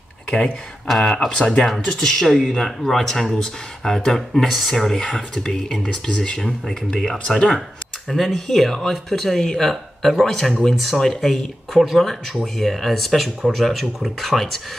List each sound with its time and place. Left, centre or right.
0.8 s speech: centre
1.1 s speech: centre